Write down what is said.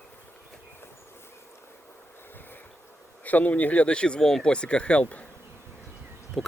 Шановні глядачі, з вами Пасіка Хелп.